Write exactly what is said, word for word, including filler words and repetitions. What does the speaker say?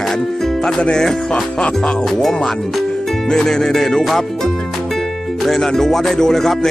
นท่านเสน่ห์ หัวมัน นี่นี่นี่นี่ดูครับ นี่นั่นดูวัดให้ดูเลยครับ.